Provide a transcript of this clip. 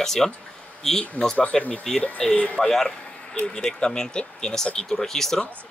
Y nos va a permitir pagar directamente. Tienes aquí tu registro.